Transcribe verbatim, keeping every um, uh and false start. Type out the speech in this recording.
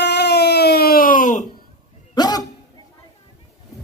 रुक।